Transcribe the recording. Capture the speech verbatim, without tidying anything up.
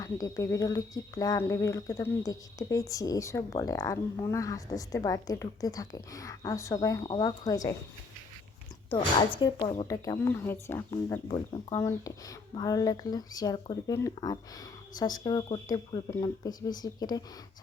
Baby ডলের কী plan, baby ডলকে তো আমি দেখতে পেয়েছি, এসব বলে। আর মোনা হাসতে হাসতে বাড়িতে ঢুকতে থাকে আর সবাই অবাক হয়ে যায়। তো আজকের পর্বটা কেমন হয়েছে আপনারা বলবেন কমেন্টে, ভালো লাগলে শেয়ার করবেন আর সাবস্ক্রাইব করতে ভুলবেন না, বেশি বেশি করে।